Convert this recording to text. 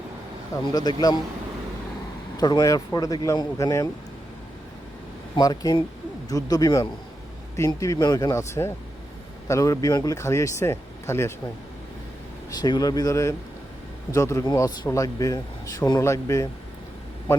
আমরা দেখলাম চট্টগ্রাম এয়ারপোর্টে দেখলাম ওখানে মার্কিন যুদ্ধ বিমান, তিনটি বিমান ওখানে আছে। তাহলে ওই বিমানগুলি খালি আসছে? খালি আসে নাই। সেগুলোর ভিতরে যত রকম অস্ত্র লাগবে, সৈন্য লাগবে, মানে।